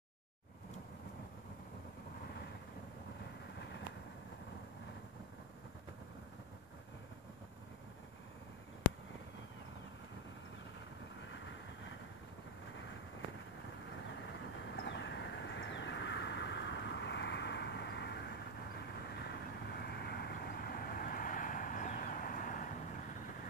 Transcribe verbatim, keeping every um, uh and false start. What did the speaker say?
(no speech)